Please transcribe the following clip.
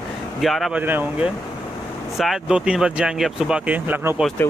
11 बज रहे होंगे, शायद 2-3 बज जाएंगे अब सुबह के लखनऊ पहुंचते।